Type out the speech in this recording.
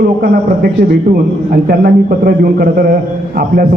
लोकांना प्रत्यक्ष भेटून आणि त्यांना मी पत्र देऊन खरं तर आपल्या.